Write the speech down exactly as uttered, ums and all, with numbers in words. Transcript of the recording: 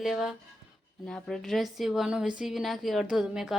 લેવા. અને આપણે ડ્રેસ સીવવાનો હોય, સીવી નાખી અડધો તો મેં.